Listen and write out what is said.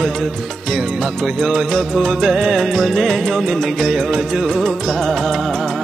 Ju ye mako hyo hyo ku be ngone hyo min gayo ju ka.